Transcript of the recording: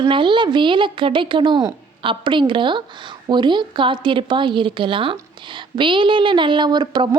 நல்ல வேலை கிடைக்கணும் அப்படிங்கிற ஒரு காத்திருப்பாக இருக்கலாம். வேலையில் நல்ல ஒரு